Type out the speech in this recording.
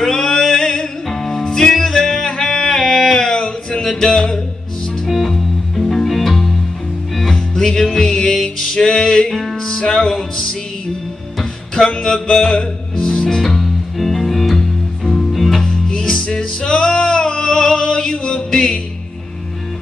Run through the house in the dust, leaving me anxious. I won't see you come the bust. He says, all you will be.